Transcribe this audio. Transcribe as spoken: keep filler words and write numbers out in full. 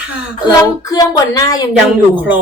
เครื่องเครื่องบนหน้ายัง ยังอยู่คร